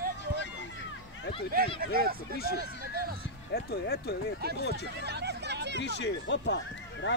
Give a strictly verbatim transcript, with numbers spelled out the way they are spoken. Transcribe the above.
Eto je tu, Leto, bliže. Eto je, eto je, Leto, dođe. Bliže, hopa. Bravo.